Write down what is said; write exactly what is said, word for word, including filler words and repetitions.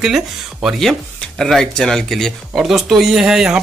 के लिए और ये राइट चैनल के लिए। और दोस्तों ये है यहाँ।